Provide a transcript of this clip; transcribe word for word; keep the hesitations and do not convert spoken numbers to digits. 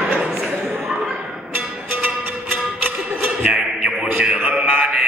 Yangi qo'shig'im.